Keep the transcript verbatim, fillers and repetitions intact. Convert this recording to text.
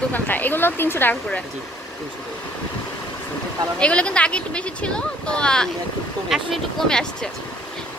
দোকানটা। এগুলো তিনশো টাকা করে। জি, তিনশো টাকা। এগুলো কিন্তু আগে একটু বেশি ছিল, তো এখন একটু কমে আসছে।